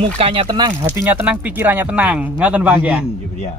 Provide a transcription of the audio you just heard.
Mukanya tenang, hatinya tenang, pikirannya tenang. Ngoten, Bang, ya. Dingin gitu ya.